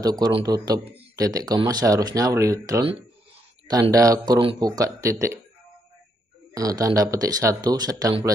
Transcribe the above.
Kurung tutup titik koma seharusnya return tanda kurung buka titik tanda petik 1 sedang.